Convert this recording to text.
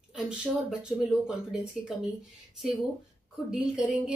I am sure बच्चों में low confidence की कमी से वो खुद डील करेंगे।